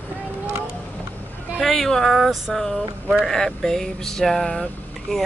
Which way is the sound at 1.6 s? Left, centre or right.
Centre.